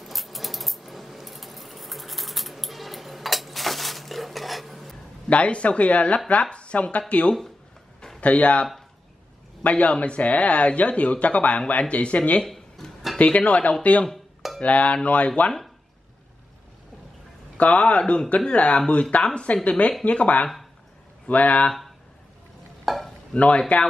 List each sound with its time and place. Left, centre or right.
0.0 s coin: centre
5.3 s speech: left
12.4 s a sound: centre
13.2 s speech: left
17.6 s speech: left
22.8 s stir: centre
23.3 s speech: left